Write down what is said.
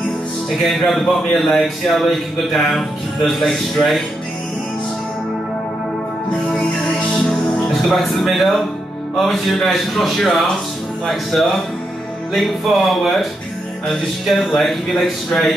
Again, grab the bottom of your leg, see how low you can go down, keep those legs straight. Let's go back to the middle. All I want you to do now is cross your arms, like so. Lean forward and just gently keep your legs straight.